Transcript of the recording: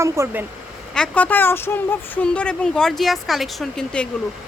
করবেন। এক কথায় অসম্ভব সুন্দর এবং গর্জিয়াস কালেকশন কিন্তু এগুলো।